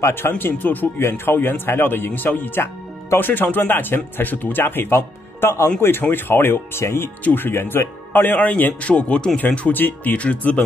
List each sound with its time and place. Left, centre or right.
0.0 s speech: left
9.6 s speech: left